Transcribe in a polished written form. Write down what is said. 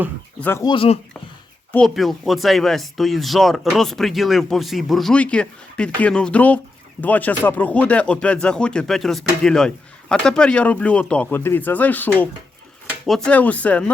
Заходжу, попіл, оцей весь, то є жар, розподілив по всій буржуйки, підкинув дров, 2 часа проходить, опять заходь, опять розподіляй. А тепер я роблю отак. От дивіться, зайшов. Оце усе.